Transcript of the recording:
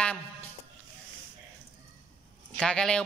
Cà gai leo.